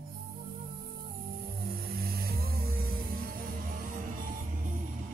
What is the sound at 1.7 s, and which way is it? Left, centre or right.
Music, right.